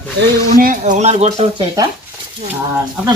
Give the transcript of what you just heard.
এই উনি, ওনার ঘরটা হচ্ছে এটা। আর আপনার